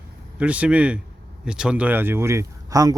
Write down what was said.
열심히 전도해야지. 우리 한국.